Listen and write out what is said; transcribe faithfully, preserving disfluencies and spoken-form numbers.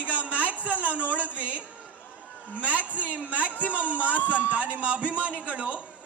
ಈಗ ಮ್ಯಾಕ್ಸ್ ಅಲ್ಲಿ ನಾವು ನೋಡಿದ್ವಿ maxi maximum mass ಅಂತ. ನಿಮ್ಮ ಅಭಿಮಾನಿಗಳು.